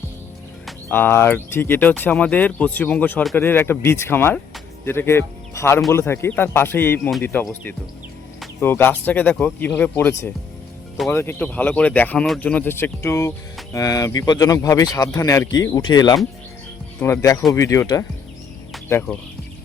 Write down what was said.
আর ঠিক এটা হচ্ছে আমাদের পশ্চিমবঙ্গ সরকারের একটা বীজ খামার, যেটাকে ফার্ম বলে থাকি, তার পাশেই এই মন্দিরটা অবস্থিত। তো গাছটাকে দেখো কিভাবে পড়েছে, তোমাদেরকে একটু ভালো করে দেখানোর জন্য জাস্ট একটু বিপজ্জনকভাবে সাবধানে আর কি উঠে এলাম। তোমরা দেখো ভিডিওটা, দেখো।